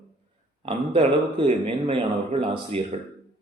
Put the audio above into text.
அந்த அளவுக்கு மேன்மையானவர்கள் ஆசிரியர்கள்.